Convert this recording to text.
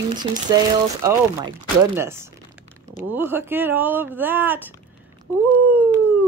To sales. Oh my goodness. Look at all of that. Ooh.